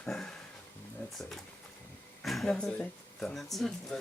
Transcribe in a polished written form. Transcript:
Не цей. Не грозить. Так. Не це.